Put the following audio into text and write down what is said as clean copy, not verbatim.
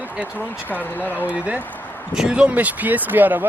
E-tron çıkardılar Audi'de. 215 PS bir araba.